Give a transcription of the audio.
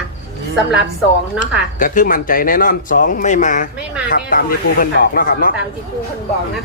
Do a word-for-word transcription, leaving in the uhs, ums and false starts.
สำหรับสองเนาะค่ะ ก็คือมั่นใจแน่นอนสองไม่มา ไม่มา ครับตามที่ครูเพิ่นบอกเนาะครับเนาะ ตามที่ครูเพิ่นบอกนะ